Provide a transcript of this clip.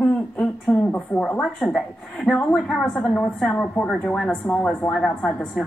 Be 18 before Election Day. Now, only KIRO 7 North Sound reporter Joanna Small is live outside the